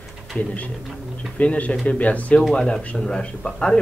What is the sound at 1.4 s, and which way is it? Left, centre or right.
Speech, left.